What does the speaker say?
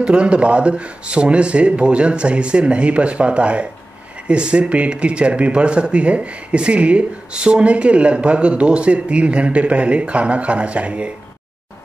तुरंत बाद सोने से भोजन सही से नहीं पच पाता है। इससे पेट की चर्बी बढ़ सकती है। इसीलिए सोने के लगभग 2 से 3 घंटे पहले खाना खाना चाहिए।